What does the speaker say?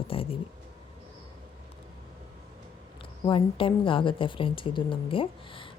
ಇದ್ದೀವಿ. ಒನ್ ಟೈಮ್ಗೆ ಆಗುತ್ತೆ ಫ್ರೆಂಡ್ಸ್ ಇದು ನಮಗೆ.